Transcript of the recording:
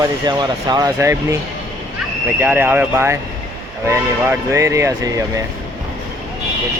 છે અમારા શાળા સાહેબની. હવે ક્યારે આવે બાય, હવે એની વાટ જોઈ રહ્યા છીએ અમે.